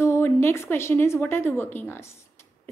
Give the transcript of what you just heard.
So next question is, what are the working hours?